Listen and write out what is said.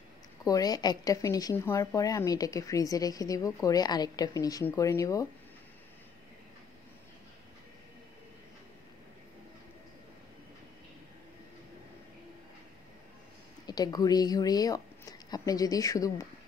করে একটা ফিনিশিং হওয়ার পরে আমি এটাকে ফ্রিজে রেখে দিব, করে আরেকটা ফিনিশিং করে নিব। এটা ঘুরিয়ে ঘুরিয়ে আপনি যদি শুধু